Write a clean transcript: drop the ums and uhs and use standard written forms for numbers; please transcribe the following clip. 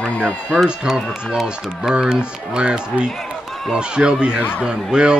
Their first conference loss to Burns last week, while Shelby has done well.